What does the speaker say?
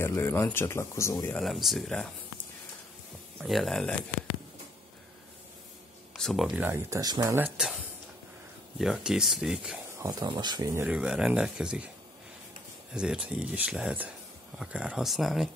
LAN csatlakozó jellemzőre. Jelenleg szobavilágítás mellett. Ugye a készülék hatalmas fényerővel rendelkezik, ezért így is lehet akár használni.